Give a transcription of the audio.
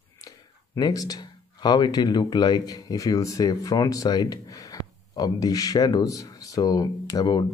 Next, how it will look like if you will say front side of the shadows. So about